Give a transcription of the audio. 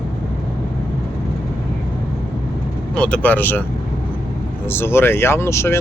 Ну, тепер вже згори явно, що він.